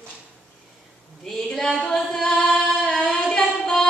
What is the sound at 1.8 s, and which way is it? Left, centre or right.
Singing, centre.